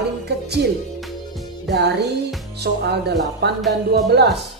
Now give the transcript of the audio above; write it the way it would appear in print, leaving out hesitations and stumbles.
Paling kecil dari soal 8 dan 12.